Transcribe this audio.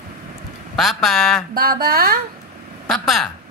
पापा। बाबा। पापा।